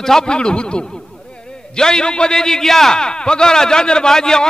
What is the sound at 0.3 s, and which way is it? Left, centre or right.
A man's voice, left.